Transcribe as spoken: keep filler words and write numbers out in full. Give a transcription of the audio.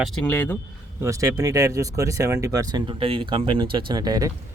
Rusting లేదు. ఇగో stepney tyre చూసుకోరి, seventy percent ఉంటుంది. ఇది కంపెనీ నుంచి వచ్చిన టైరే.